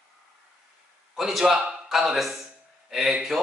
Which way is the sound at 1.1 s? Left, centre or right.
Centre.